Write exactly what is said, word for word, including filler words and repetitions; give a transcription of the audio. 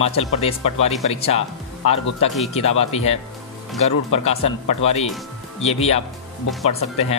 हिमाचल प्रदेश पटवारी परीक्षा, are Gupta की किताब आती है। गरुड़ प्रकाशन पटवारी, ये भी आप बुक पढ़ सकते हैं।